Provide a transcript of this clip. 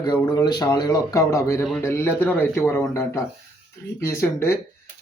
ഗൗണുകൾ, ഷാളുകളൊക്കെ അവിടെ അവൈലബിൾ ഉണ്ട്. എല്ലാത്തിനും റേറ്റ് കുറവുണ്ട് കേട്ടോ. 3 പീസ് ഉണ്ട്.